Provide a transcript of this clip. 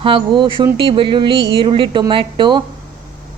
ಹಾಗೂ ಶುಂಠಿ, ಬೆಳ್ಳುಳ್ಳಿ, ಈರುಳ್ಳಿ, ಟೊಮ್ಯಾಟೊ.